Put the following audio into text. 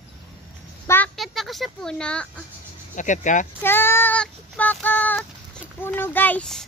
Bakit ako sa puno? Akyat ka? So, akit po ako sa puno, guys.